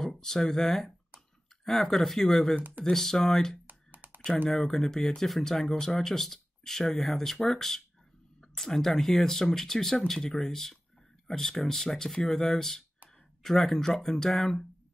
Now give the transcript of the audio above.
So there. I've got a few over this side, which I know are going to be a different angle, so I'll just show you how this works. And down here, there's some which are 270 degrees. I just go and select a few of those, drag and drop them down.